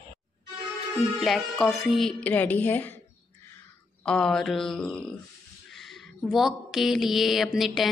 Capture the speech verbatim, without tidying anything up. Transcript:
Black coffee ready है और walk के लिए अपने टेन।